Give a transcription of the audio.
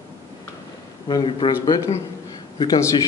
When we press button, we can see.